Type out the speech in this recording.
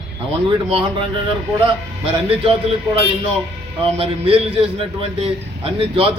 వంగవీటి మోహన్ రంగా గారు కూడా మరి అన్ని జాతులకు కూడా ఎన్నో మరి మేలు చేసినటువంటి అన్ని జాతులు.